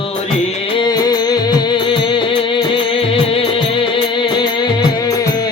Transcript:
রে।